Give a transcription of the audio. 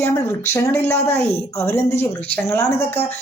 വൃക്ഷങ്ങളില്ലാതായി. അവരെന്ത് ചെയ്യും? വൃക്ഷങ്ങളാണിതൊക്കെ.